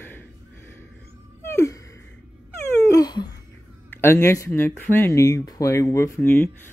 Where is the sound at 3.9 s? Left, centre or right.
Centre.